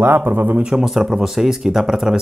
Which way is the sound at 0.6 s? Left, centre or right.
Centre.